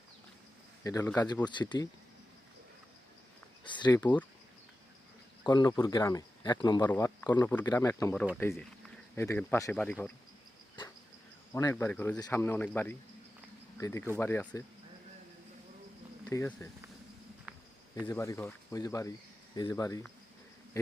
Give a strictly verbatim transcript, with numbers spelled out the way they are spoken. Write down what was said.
এটা হলো গাজীপুর সিটি, শ্রীপুর কর্ণপুর গ্রামে এক নম্বর ওয়ার্ড, কর্ণপুর গ্রামে এক নম্বর ওয়ার্ড। এই যে এই দেখেন পাশে বাড়িঘর, অনেক বাড়িঘর, ওই যে সামনে অনেক বাড়ি, এদিকেও বাড়ি আছে, ঠিক আছে। এই যে বাড়িঘর, ওই যে বাড়ি, এই যে বাড়ি।